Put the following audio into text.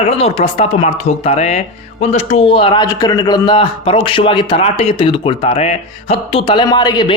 ಅವ್ರು ಪ್ರಸ್ತಾಪ ಮಾಡ್ತಾ ಹೋಗ್ತಾರೆ. ಒಂದಷ್ಟು ರಾಜಕಾರಣಿಗಳನ್ನ ಪರೋಕ್ಷವಾಗಿ ತರಾಟೆಗೆ ತೆಗೆದುಕೊಳ್ತಾರೆ. 10 ತಲೆಮಾರಿಗೆ.